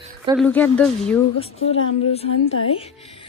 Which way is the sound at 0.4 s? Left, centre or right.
Centre.